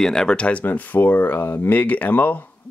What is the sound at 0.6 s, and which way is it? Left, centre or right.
Speech, left.